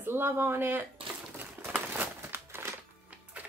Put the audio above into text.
Love on it.